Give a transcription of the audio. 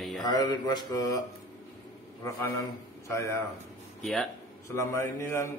Saya request ke rekanan saya. Iya. Selama ini kan.